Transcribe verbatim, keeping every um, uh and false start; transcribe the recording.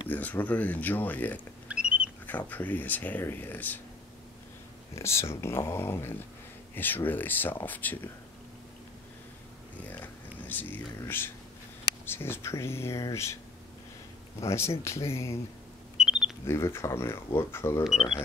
This, we're gonna enjoy it. Look how pretty his hair is. And it's so long and it's really soft too. Yeah, and his ears. See his pretty ears? Nice and clean. Leave a comment what color or